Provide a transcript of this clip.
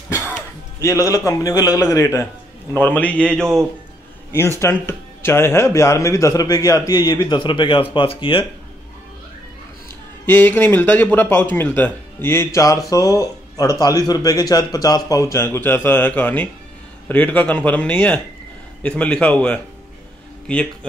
ये अलग अलग कंपनियों के अलग अलग रेट हैं। नॉर्मली ये जो इंस्टेंट चाय है बिहार में भी 10 रुपये की आती है, ये भी 10 रुपये के आसपास की है। ये एक नहीं मिलता, ये पूरा पाउच मिलता है। ये 448 रुपये के शायद 50 पाउच हैं, कुछ ऐसा है कहानी। रेट का कंफर्म नहीं है, इसमें लिखा हुआ है कि ये।